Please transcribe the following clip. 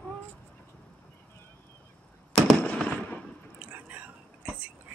Oh no, I think.